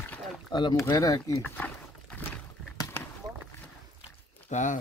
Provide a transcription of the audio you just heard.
A las mujeres aquí. Está.